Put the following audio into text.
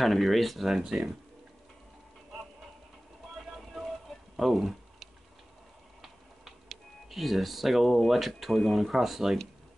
Trying to be racist, I didn't see him. Oh. Jesus, it's like a little electric toy going across, like.